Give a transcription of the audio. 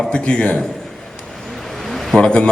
പ്രാർത്ഥിക്കുകയാണ്. വടക്കുന്നാഥ.